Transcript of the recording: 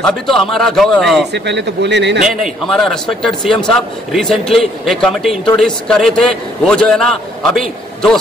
अभी तो हमारा इससे पहले तो बोले नहीं ना। नहीं, हमारा रेस्पेक्टेड सीएम साहब रिसेंटली एक कमेटी इंट्रोड्यूस करे थे, वो जो है ना अभी 2।